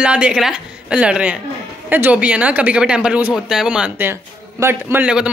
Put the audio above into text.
देख रहा है, लड़ रहे हैं। जो भी है ना, कभी कभी टेम्पर लूज होता है, वो मानते हैं, बट मल्ले को तो।